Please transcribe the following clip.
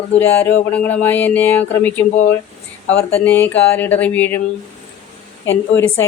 ദുരാരോപണങ്ങളുമായി എന്നെ ആക്രമിക്കുമ്പോൾ അവർ തന്നെ കാലിടറി വീഴും. ഒരു.